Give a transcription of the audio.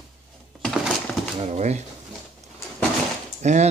Put that away. And